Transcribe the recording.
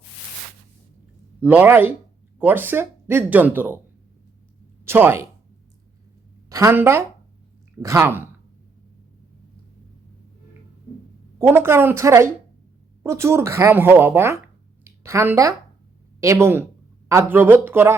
লড়াই করছে হৃদযন্ত্র। 6, ঠান্ডা ঘাম। কোনো কারণ ছাড়াই প্রচুর ঘাম হওয়া বা ঠান্ডা এবং আর্দ্রবোধ করা।